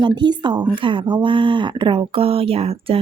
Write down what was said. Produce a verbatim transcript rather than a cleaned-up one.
วันที่สองค่ะ เพราะว่าเราก็อยากจะ